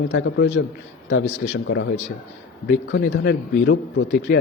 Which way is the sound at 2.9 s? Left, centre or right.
Left.